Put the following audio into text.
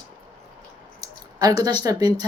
Arkadaşlar ben